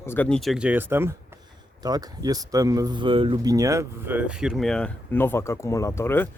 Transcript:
Zgadnijcie, gdzie jestem. Tak, jestem w Lubinie, w firmie Nowak Akumulatory.